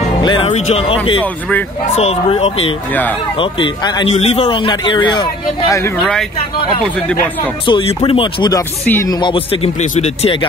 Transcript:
Glen Region, okay. From Salisbury. Salisbury, okay. Yeah. Okay, and you live around that area? Yeah. I live right opposite the bus stop. So you pretty much would have seen what was taking place with the tear gas.